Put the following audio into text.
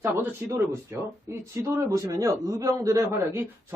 자, 먼저 지도를 보시죠. 이 지도를 보시면요, 의병들의 활약이